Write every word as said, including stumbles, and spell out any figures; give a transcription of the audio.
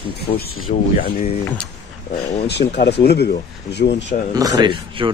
نتفوش جو يعني ونشي نقارس ونبدو جو نخريف جو.